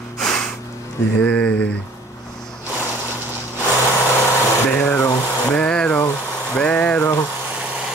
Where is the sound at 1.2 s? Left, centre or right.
Centre.